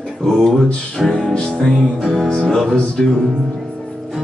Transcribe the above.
Oh, what strange things lovers do.